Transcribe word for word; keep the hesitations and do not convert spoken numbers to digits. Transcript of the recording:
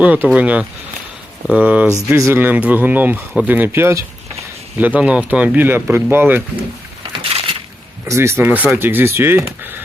Виготовлення е, з дизельним двигуном один і п'ять. Для даного автомобіля придбали, звісно, на сайті Exist точка U A.